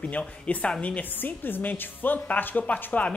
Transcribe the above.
Opinião, esse anime é simplesmente fantástico. Eu particularmente